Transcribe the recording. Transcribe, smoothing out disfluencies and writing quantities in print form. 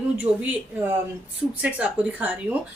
जो भी suit sets आपको दिखा रही हूँ।